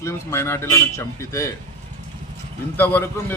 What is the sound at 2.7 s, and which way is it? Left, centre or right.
Speech, centre.